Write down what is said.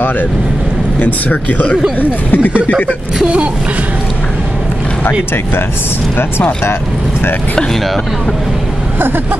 And circular. I could take this. That's not that thick, you know.